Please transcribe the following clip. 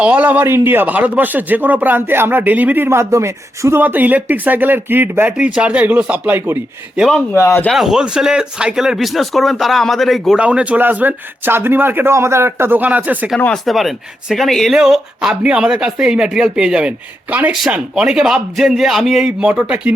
All over India, ভারতবর্ষের যে কোনো প্রান্তে আমরা ডেলিভারির মাধ্যমে শুধুমাত্র ইলেকট্রিক সাইকেলের kit, battery, charger এগুলো সাপ্লাই করি। এবং যারা হোলসেলে সাইকেলের বিজনেস করবেন, তারা আমাদের এই গোডাউনে চলে আসবেন। চাঁদনি মার্কেটেও আমাদের একটা দোকান আছে, সেখানেও আসতে পারেন। সেখানে এলেও আপনি আমাদের কাছ থেকে এই ম্যাটেরিয়াল পেয়ে যাবেন। কানেকশান, অনেকে ভাবছেন যে আমি এই মোটরটা কিনবো।